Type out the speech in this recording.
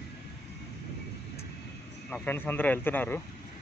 నా ఫ్రెండ్స్ అందరూ వెళ్తున్నారు.